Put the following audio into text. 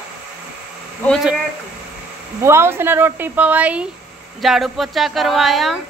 उस बुआ उसने रोटी पवाई, झाड़ू पोछा करवाया।